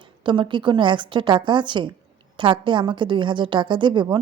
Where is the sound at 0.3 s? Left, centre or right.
Right.